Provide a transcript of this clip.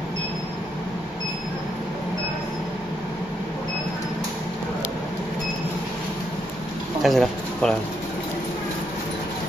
开始了，过来了。